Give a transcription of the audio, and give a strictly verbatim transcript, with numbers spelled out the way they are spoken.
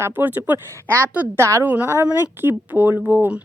কাপড় চোপড় এত দারুণ, আর মানে কি বলবো।